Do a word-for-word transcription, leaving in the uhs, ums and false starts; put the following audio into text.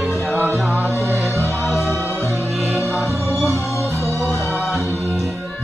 やなてますりがの空に。